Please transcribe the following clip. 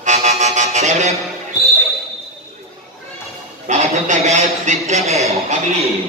Sabre. Makapunta guys si Choco. Kamili.